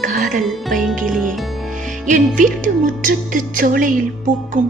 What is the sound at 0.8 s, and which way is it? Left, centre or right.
Music, centre.